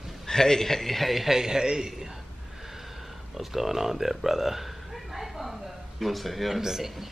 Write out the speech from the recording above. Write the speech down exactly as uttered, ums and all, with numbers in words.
Hey, hey, hey, hey, hey. What's going on there, brother? Where'd my phone go? You wanna sit here or there? I'm sitting.